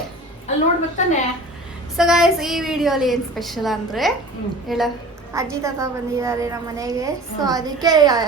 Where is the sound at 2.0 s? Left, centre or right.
Centre.